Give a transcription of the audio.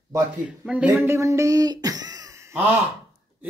बात थी। मंडी, मंडी, मंडी। हाँ।